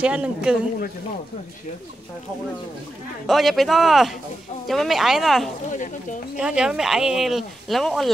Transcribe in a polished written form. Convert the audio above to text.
Thiab neeg kawg. Yog pem no, cov me me aiv na, cov me me aiv lawv muab ua.